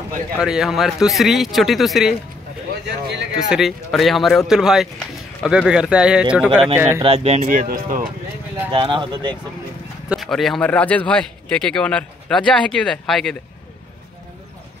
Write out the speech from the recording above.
और ये हमारे दूसरी छोटी दूसरी दूसरी। और ये हमारे अतुल भाई अभी अभी घर से आए हैं, छोटू करके। नटराज बैंड भी है दोस्तों, जाना हो तो देख सकते हैं। और ये हमारे राजेश भाई के ओनर राजा है कि उधर हाय के।